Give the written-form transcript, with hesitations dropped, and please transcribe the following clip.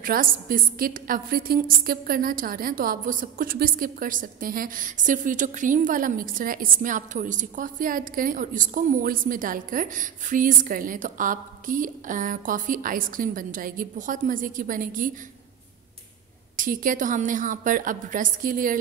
रस, biscuit, everything skip करना चाह रहे हैं तो आप वो सब कुछ भी स्किप कर सकते हैं। सिर्फ ये जो क्रीम वाला मिक्सचर है इसमें आप थोड़ी सी कॉफ़ी ऐड करें और इसको मोल्ड्स में डालकर फ्रीज़ कर लें तो आपकी coffee ice cream बन जाएगी, बहुत मज़े की बनेगी। ठीक है, तो हमने यहाँ पर अब रस की लेयर।